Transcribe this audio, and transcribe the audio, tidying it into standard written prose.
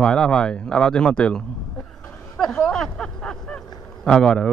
Vai, lá vai. Lá vai o desmantelo. Agora.